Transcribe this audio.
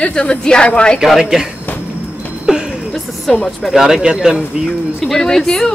Have done the DIY thing. Gotta get. This is so much better. Gotta get them views. What do I do?